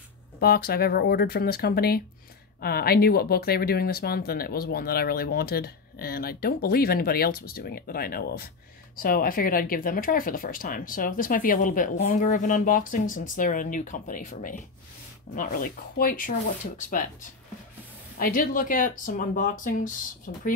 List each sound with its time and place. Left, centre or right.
0.4 s speech: left
18.1 s speech: left